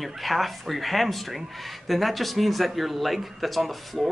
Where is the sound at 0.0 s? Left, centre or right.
Centre.